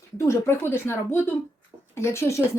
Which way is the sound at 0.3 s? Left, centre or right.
Left.